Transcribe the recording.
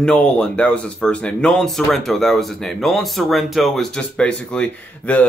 Nolan, that was his first name. Nolan Sorrento, that was his name. Nolan Sorrento was just basically the